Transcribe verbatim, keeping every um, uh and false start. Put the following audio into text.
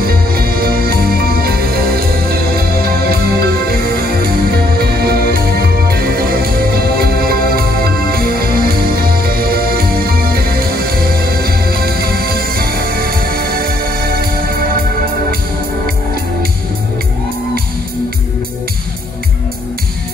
(no speech)